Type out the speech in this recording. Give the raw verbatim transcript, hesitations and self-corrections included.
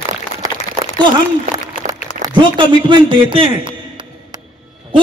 तो हम जो कमिटमेंट देते हैं।